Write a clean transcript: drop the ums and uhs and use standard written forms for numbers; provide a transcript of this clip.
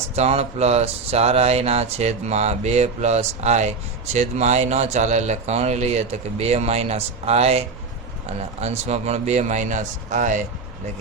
3 plus 4 આઈના છેદમાં 2 plus આઈ. છેદમાં આઈ ન ચાલે એટલે કરણી લઈએ તો કે 2 માઇનસ આઈ અને અંશમાં પણ 2 માઇનસ આઈ, એટલે.